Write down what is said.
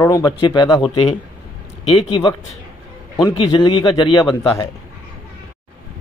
करोड़ों बच्चे पैदा होते हैं, एक ही वक्त उनकी ज़िंदगी का जरिया बनता है।